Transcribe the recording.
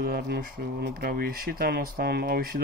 dar nu știu, nu prea au ieșit anul ăsta, au ieșit.